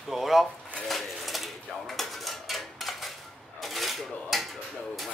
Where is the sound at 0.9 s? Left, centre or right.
Centre.